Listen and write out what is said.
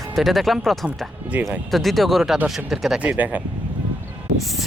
তো এটা দেখলাম প্রথমটা। জি ভাই। তো দ্বিতীয় গরুটা দর্শকদেরকে দেখাই। জি দেখান।